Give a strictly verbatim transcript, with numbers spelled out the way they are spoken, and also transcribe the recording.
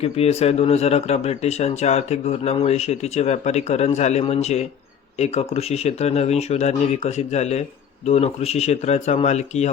Q P S I दोन हजार अकरा. ब्रिटिशांच्या आर्थिक धोरणामुळे शेतीचे व्यापारीकरण झाले म्हणजे? एक. कृषी क्षेत्र नवीन शोधांनी विकसित झाले. दोन. कृषी क्षेत्राचा मालकी.